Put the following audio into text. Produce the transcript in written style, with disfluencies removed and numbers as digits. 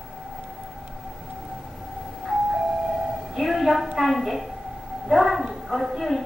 14階です。ドアにご注意。